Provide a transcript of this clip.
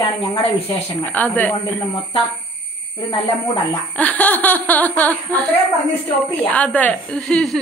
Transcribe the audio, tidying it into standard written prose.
ഞങ്ങളുടെ വിശേഷങ്ങൾ. അതുകൊണ്ട് ഇന്ന് മൊത്തം ഒരു നല്ല മൂടല്ല. അത്രയും പറഞ്ഞ് സ്റ്റോപ്പ് ചെയ്യാം. അതെ.